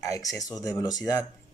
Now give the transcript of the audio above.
A exceso de velocidad.